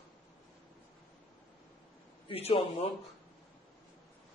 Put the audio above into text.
3 onluk.